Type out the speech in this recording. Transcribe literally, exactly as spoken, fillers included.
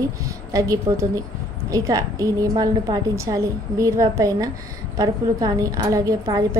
తగ్గిపోతుంది. ఇక ఈ నియమాలను పాటించాలి. బీరువా పైన పరుపులు కానీ అలాగే పాడిపై.